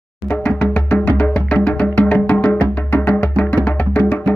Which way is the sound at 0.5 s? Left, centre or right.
Left.